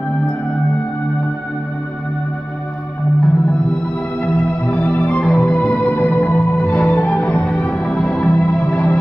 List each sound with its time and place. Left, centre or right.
4.4 s music: centre
7.4 s music: centre
8.1 s music: centre